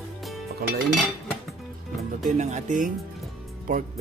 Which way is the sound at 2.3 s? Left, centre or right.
Centre.